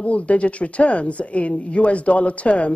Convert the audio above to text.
Double-digit returns in US dollar terms.